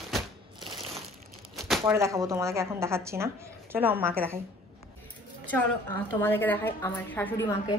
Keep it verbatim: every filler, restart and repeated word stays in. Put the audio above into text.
পরে দেখাবো তোমাদেরকে, এখন দেখাচ্ছি না। চলো আমার মাকে দেখাই। চলো তোমাদেরকে দেখাই আমার শাশুড়ি মাকে।